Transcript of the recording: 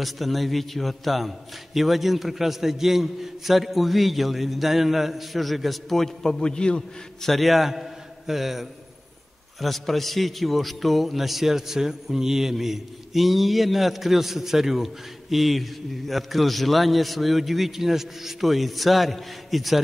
Восстановить его там. И в один прекрасный день царь увидел, и, наверное, все же Господь побудил царя расспросить его, что на сердце у Неемии. И Неемия открылся царю, и открыл желание свое. Удивительно, что и царь, и царь.